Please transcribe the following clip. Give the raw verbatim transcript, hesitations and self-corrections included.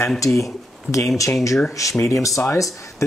Empty Game Changer, medium size. This